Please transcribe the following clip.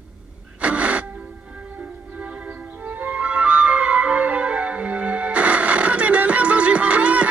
I'm in the left, so she gon' ride.